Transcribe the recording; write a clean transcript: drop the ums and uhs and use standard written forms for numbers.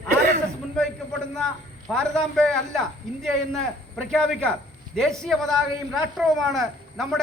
RSS മുൻവയ്ക്കപ്പെടുന്ന ഭാരതാംബ അല്ല India എന്ന് പ്രഖ്യാപിക്കാൻ. ദേശീയ പതാകയും രാഷ്ട്രവുമാണ് നമ്മുടെ.